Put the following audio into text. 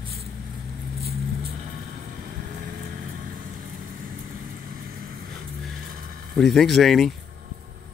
What do you think, Zany?